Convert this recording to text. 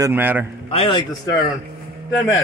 Doesn't matter. I like to start on, doesn't matter.